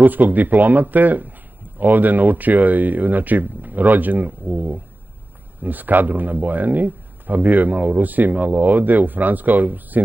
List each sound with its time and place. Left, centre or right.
0.0 s speech: right